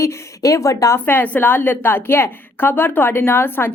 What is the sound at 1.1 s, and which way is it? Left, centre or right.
Speech, left.